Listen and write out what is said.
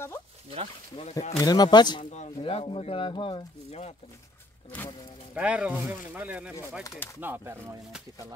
Mira. Mira el mapache. Mira cómo te la dejó. Perros, son animales, no es mapache. No, perro no viene aquí está.